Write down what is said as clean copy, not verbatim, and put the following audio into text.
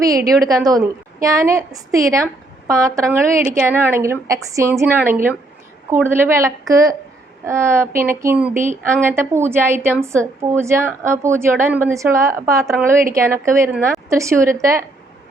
Video എടുക്കാൻ തോന്നി. ഞാൻ സ്ഥിരം പാത്രങ്ങൾ മേടിക്കാനാണെങ്കിലും എക്സ്ചേഞ്ചിനാണെങ്കിലും കൂടുതൽ വിളക്ക്, പിന്നെ കിണ്ടി, അങ്ങനത്തെ പൂജ ഐറ്റംസ്, പൂജയോടനുബന്ധിച്ചുള്ള പാത്രങ്ങൾ മേടിക്കാനൊക്കെ വരുന്ന തൃശ്ശൂരത്തെ.